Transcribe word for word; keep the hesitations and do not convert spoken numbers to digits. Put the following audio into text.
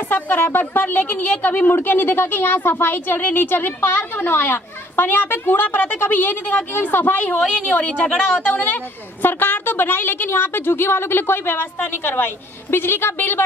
सब करा पर, पर लेकिन ये कभी मुड़ के नहीं देखा कि यहाँ सफाई चल रही नहीं चल रही। पार्क बनवाया पर यहाँ पे कूड़ा पड़ा था, कभी ये नहीं देखा कि कभी सफाई हो रही नहीं हो रही। झगड़ा होता है, उन्होंने सरकार तो बनाई लेकिन यहाँ पे झुग्गी वालों के लिए कोई व्यवस्था नहीं करवाई। बिजली का बिल।